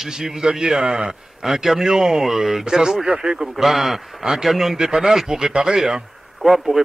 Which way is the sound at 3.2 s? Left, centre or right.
Right.